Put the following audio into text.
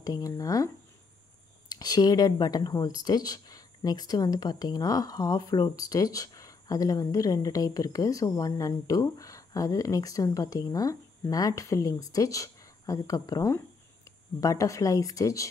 பார்த்தீங்கன்னா shaded button hole stitch. Next வந்து பார்த்தீங்கன்னா half load stitch. அதில் வந்து ரெண்டு டைப் இருக்குது. So 1 and 2. அது நெக்ஸ்ட் வந்து பார்த்தீங்கன்னா mat filling stitch, அதுக்கப்புறம் பட்டர்ஃப்ளை ஸ்டிச்.